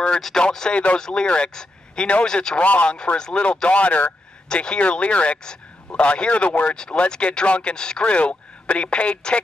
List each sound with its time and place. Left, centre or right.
0.4 s a man's voice: centre
2.6 s speech: left
3.2 s speech: centre
3.6 s speech: left